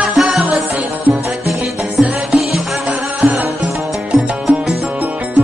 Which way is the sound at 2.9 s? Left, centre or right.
Right.